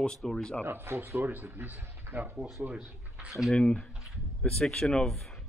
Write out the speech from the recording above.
Four stories up. Yeah, 4 stories at least. Yeah, 4 stories. And then the section of